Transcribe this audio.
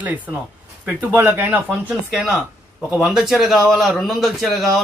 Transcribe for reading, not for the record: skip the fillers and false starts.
ఇస్తున్నాం. పెట్టుబడులకైనా ఫంక్షన్స్కైనా ఒక 100 చీర కావాలా, 200 చీర కావాలా.